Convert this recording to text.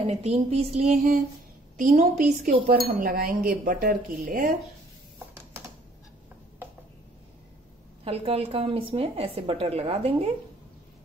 मैंने 3 पीस लिए हैं। तीनों पीस के ऊपर हम लगाएंगे बटर की लेयर। हल्का हल्का हम इसमें ऐसे बटर लगा देंगे।